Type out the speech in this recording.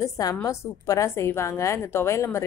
செம்ம சூப்பராக செய்வாங்க. இந்த துவையல் நம்ம.